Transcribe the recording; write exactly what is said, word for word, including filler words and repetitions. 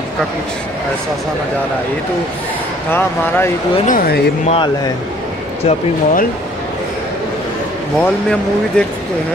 का कुछ ऐसा सा नज़ारा है। ये तो था हमारा, ये जो है ना, ये मॉल है, shopping mall. Mall में हम मूवी देखते हैं।